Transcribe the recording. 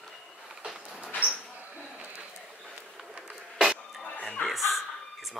And this is my